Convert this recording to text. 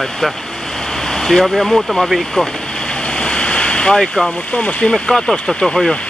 Että siihen on vielä muutama viikko aikaa, mutta tuommoista ihme katosta tuohon jo.